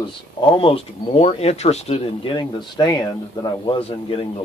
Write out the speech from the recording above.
Was almost more interested in getting the stand than I was in getting the